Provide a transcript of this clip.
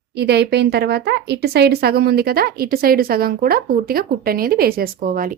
ఇది అయిపోయిన తర్వాత ఇటు సైడ్ సగం ఉంది కదా, ఇటు సైడ్ సగం కూడా పూర్తిగా కుట్టు అనేది వేసేసుకోవాలి.